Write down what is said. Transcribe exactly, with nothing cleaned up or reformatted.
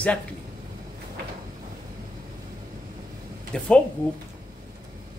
Exactly. The four group.